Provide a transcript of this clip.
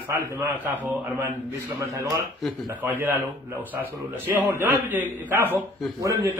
Alfaalu jamaa ka a fo, Alamaa be sila mantaŋo la, n na kawanjilaalu, n na ustaasolu, n na seehoolu, jamaa bi jee i ka a fo, wo le mu ɲiŋ ti